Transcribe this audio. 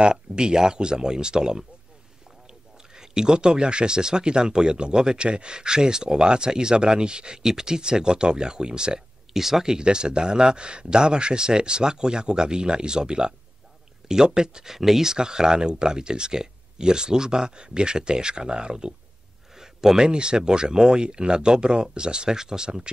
Bijahu za mojim stolom. I gotovljaše se svaki dan po jedno goveče, 6 ovaca izabranih i ptice gotovljahu im se. I svakih 10 dana davaše se svakojakoga vina iz obila. I opet ne iskah hrane upraviteljske, jer služba bješe teška narodu. Pomeni se, Bože moj, na dobro za sve što sam činio.